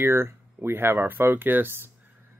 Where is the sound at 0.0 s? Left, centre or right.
Right.